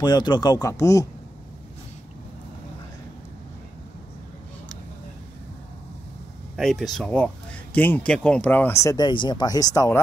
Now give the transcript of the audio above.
Põe a trocar o capu. Aí, pessoal, ó, quem quer comprar uma C10zinha para restaurar,